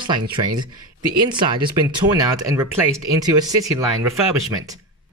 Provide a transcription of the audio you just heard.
Line trains, the inside has been torn out and replaced into a Cityline refurbishment.